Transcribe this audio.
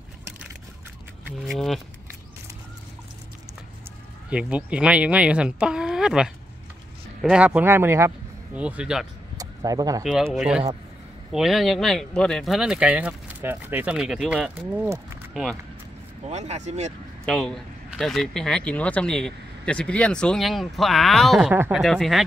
อีกบุก อีกไม้ อีกไม้ ว่าซั่น ป๊าดว่ะ เป็นไงครับ ผลงานมื้อนี้ครับ โอ้ สุดยอด ใส่เบิ่งกันนะ คือว่า โอ้ย โชว์นะครับ โอ้ย ยังไม่บ่ได้พนันได้ไกลนะครับ ก็ได้ส่ำนี้ก็ถือว่า โอ้ หัว ประมาณ 50 เมตร เจ้าสิไปหากินเพราะส่ำนี้ เจ้าสิไปเรียนสูงยังพอเอา เจ้าสิหา